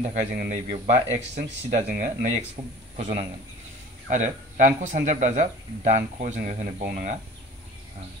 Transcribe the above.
थाखाय जोङो नैबेयाव 5 एक्सजों सिदा जोङो 2 एक्सखौ फज'नांगोन। आरो दानख' सानजाब दाजाब दानख' जोङो होनो बावनाङा।